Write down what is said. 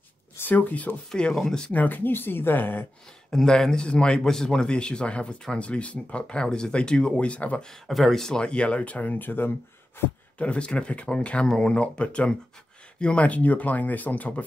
Silky sort of feel on this. Now, can you see there and there? And this is one of the issues I have with translucent powders, is they do always have a very slight yellow tone to them. Don't know if it's going to pick up on camera or not, but you imagine you applying this on top of